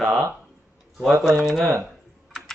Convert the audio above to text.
자, 뭐 할 거냐면은.